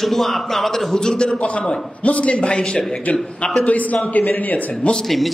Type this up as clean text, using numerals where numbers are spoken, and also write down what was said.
শুধু আপনার আমাদের হুজুরদের কথা নয়, মুসলিম ভাই হিসেবে একজন, আপনি তো ইসলামকে মেনে নিয়েছেন, মুসলিম।